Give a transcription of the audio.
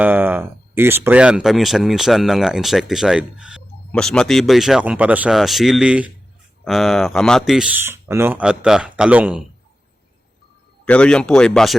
I-sprayan paminsan-minsan ng insecticide. Mas matibay siya kumpara sa sili, kamatis, ano, at talong. Pero yan po ay base